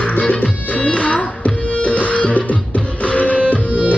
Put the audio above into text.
停留。